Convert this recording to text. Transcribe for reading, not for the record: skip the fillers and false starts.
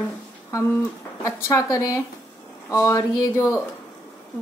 हम अच्छा करें। और ये जो।